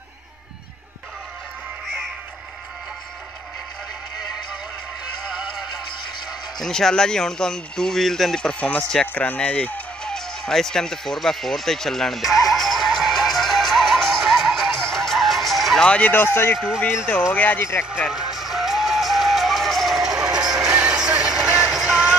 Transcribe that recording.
انشاءاللہ جی ہن تہانوں ٹو ویل تے ایہدی پرفارمنس چیک کرانے آں جی۔ اس ٹائم تے 4x4 تے ہی چلن دے۔ لو جی دوستو جی، ٹو ویل تے ہو گیا جی ٹریکٹر۔